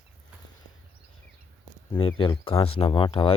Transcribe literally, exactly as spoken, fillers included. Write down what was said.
Napier ઘાસના ભાંઠા.